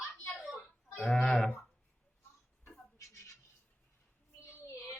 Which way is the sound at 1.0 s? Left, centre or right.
Centre.